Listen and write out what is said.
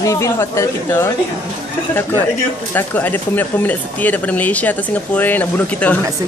Reveal hotel kita. Takut ada peminat-peminat setia daripada Malaysia atau Singapura yang nak bunuh kita. Peminat.